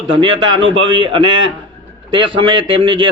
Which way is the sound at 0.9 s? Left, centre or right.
Centre.